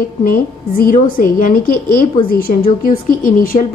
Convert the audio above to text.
ने जीरो से यानी कि ए पोजीशन जो कि उसकी इनिशियल।